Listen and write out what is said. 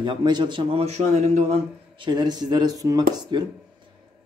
Yapmaya çalışacağım ama şu an elimde olan şeyleri sizlere sunmak istiyorum.